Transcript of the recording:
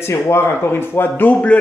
Tiroir, encore une fois, double.